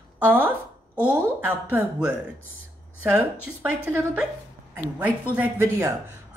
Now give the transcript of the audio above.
of all our P words. So just wait a little bit and wait for that video.